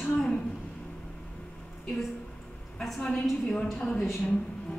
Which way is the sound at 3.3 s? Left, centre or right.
Centre.